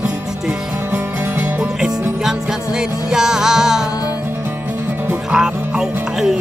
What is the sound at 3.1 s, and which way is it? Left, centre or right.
Music, centre.